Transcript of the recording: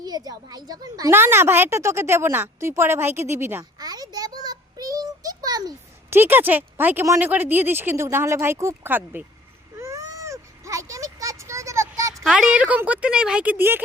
দিয়ে যাও ভাই যখন। না না, ভাইয়েরটা তোকে দেবো না, তুই পরে ভাইকে দিবি না। আরে দেবো মা, পিঙ্কি প্রমিস। ঠিক আছে, ভাইকে মনে করে দিয়ে দিস কিন্তু, না হলে ভাই খুব খাটবে। ভাইকে আমি কাজ করে দেবো, কাজ। আরে এরকম করতে নাই, ভাইকে দিয়ে।